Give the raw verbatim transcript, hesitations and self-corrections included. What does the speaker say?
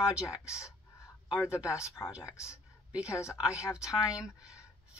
Projects are the best projects because I have time.